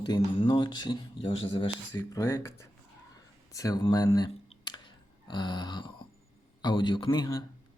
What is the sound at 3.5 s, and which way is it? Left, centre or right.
Clicking, centre.